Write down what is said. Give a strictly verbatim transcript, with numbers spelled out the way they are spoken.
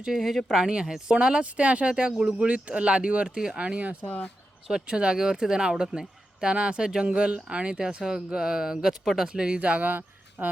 जे हे जे प्राणी आहेत, कोणालाच त्या अशा त्या गुळगुळीत लादीवरती आणि असं स्वच्छ जागेवरती त्यांना आवडत नाही. त्यांना असं जंगल आणि ते असं ग गचपट असलेली जागा.